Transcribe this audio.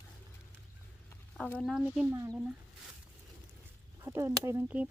เอาแล้วนะไม่ได้มาแล้วนะ เขาเดินไปเมื่อกี้